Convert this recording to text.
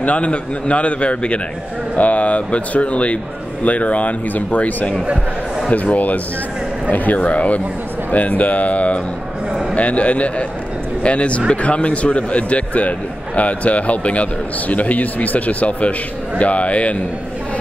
Not at the very beginning, but certainly later on, he's embracing his role as a hero and is becoming sort of addicted to helping others. You know, he used to be such a selfish guy, and